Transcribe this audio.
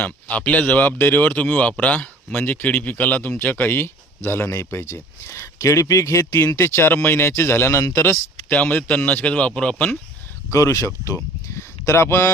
आपल्या जबाबदारीवर तुम्ही वापरा, म्हणजे केळी पिकाला तुमच्या काही झालं नाही पाहिजे. केळी पीक हे 3 ते 4 महिन्याचे झाल्यानंतरच त्यामध्ये तणनाशकाचा वापर आपण करू शकतो. तर आपण.